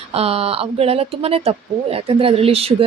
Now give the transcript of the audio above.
ಅವುಗಳೆಲ್ಲ ತುಂಬಾ ತಪ್ಪು. ಯಾಕಂದರೆ ಅದರಲ್ಲಿ ಶುಗರ್.